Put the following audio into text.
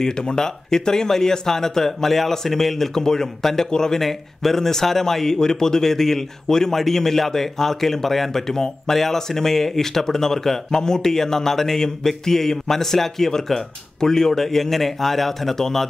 ുമുണ്ട്. ഇത്രയും വലിയ സ്ഥാനത്ത് മലയാള സിനിമയിൽ നിൽക്കുമ്പോഴും തന്റെ കുറവിനെ വെറും നിസ്സാരമായി ഒരു പൊതുവേദിയിൽ ഒരു മടിയുമില്ലാതെ ആർക്കേലും പറയാൻ പറ്റുമോ? മലയാള സിനിമയെ ഇഷ്ടപ്പെടുന്നവർക്ക്, മമ്മൂട്ടി എന്ന നടനെയും വ്യക്തിയെയും മനസ്സിലാക്കിയവർക്ക് പുള്ളിയോട് എങ്ങനെ ആരാധന തോന്നാതെ?